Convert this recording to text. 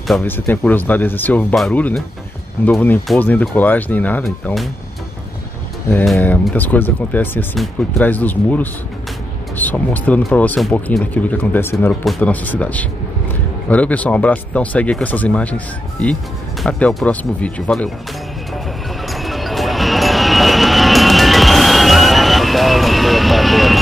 Talvez você tenha curiosidade, às vezes se ouve barulho, né? Não houve nem pouso, nem decolagem, nem nada. Então, muitas coisas acontecem assim por trás dos muros. Só mostrando para você um pouquinho daquilo que acontece no aeroporto da nossa cidade. Valeu, pessoal, um abraço. Então segue aí com essas imagens e até o próximo vídeo. Valeu!